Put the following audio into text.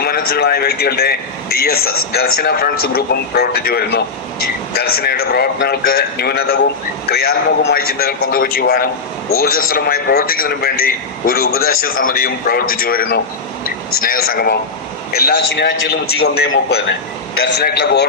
സുമനസ്സുകളായ വ്യക്തികളുടെ DSS ദർശന friends ഗ്രൂപ്പും പ്രവർത്തിച്ചു വരുന്നു. ദർശനയുടെ പ്രവർത്തനങ്ങൾക്ക് ന്യൂനതവും ക്രിയാത്മകവുമായ ചിന്തകൾ പങ്കുവയ്ക്കുവാനും ഊർജ്ജസ്വലമായി പ്രവർത്തിക്കുന്നതിനും വേണ്ടി ഒരു ഉപദേശ സമിതിയും പ്രവർത്തിച്ചു വരുന്നു. സ്നേഹസംഗമം എല്ലാ ശനിയാഴ്ചകളും ഉച്ചയ്ക്ക് 1:30 ദർശന ക്ലബ്.